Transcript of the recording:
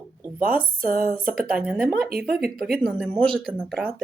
У вас запитання нема, і ви, відповідно, не можете набрати.